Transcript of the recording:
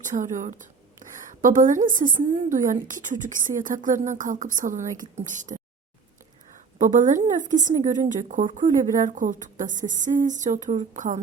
Çağırıyordu. Babalarının sesini duyan iki çocuk ise yataklarından kalkıp salona gitmişti. Babalarının öfkesini görünce korkuyla birer koltukta sessizce oturup kalmışlardı.